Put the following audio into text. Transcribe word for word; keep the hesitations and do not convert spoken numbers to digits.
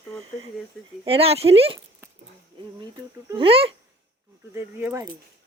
এরা আসেনি? মিটু টুটু, হ্যাঁ, টুটুদের বিয়ে বাড়ি।